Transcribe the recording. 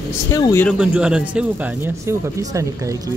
새우 이런 건 줄 알았는데 새우가 아니야. 새우가 비싸니까 여기.